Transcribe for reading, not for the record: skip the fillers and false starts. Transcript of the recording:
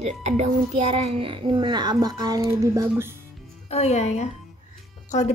Ada mutiaranya, ini malah bakalan lebih bagus. Oh iya ya. Kalau